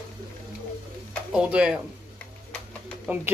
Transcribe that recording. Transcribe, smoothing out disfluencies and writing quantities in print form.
Oh damn. I'm